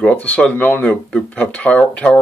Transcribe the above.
Go up the side of the mountain, they'll have tower